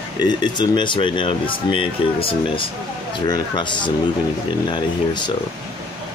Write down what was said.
It's a mess right now. This man cave is a mess. We're in the process of moving and getting out of here, so.